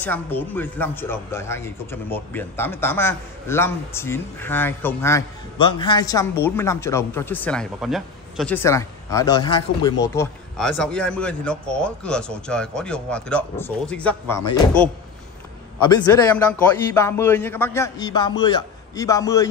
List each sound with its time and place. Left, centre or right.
0.0 s speech: centre
15.9 s speech: centre